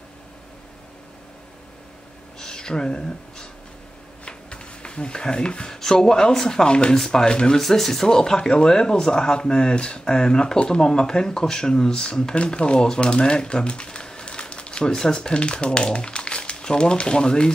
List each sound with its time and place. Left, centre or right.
2.3 s speech: centre
4.2 s a sound: left
5.7 s speech: centre
7.6 s speech: centre; by 17.5 s left